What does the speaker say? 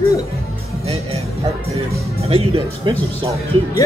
Good. And they use that expensive salt too.